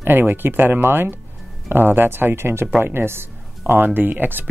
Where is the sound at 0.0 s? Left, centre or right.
Right.